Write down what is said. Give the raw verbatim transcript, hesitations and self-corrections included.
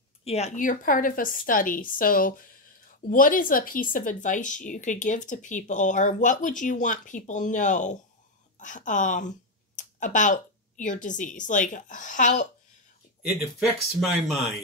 Yeah, you're part of a study. So what is a piece of advice you could give to people, or what would you want people know um, about your disease? Like how... It affects my mind.